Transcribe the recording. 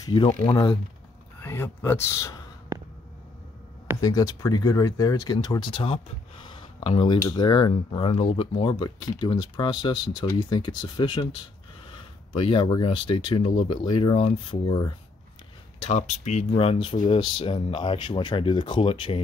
You don't want to, yep, I think that's pretty good right there. It's getting towards the top. I'm going to leave it there and run it a little bit more, but keep doing this process until you think it's sufficient. But yeah, we're going to stay tuned a little bit later on for top speed runs for this, and I actually want to try and do the coolant change.